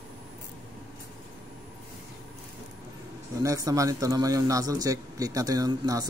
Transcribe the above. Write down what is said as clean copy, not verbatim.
So next naman, ito naman yung nozzle check. Click natin yung nozzle.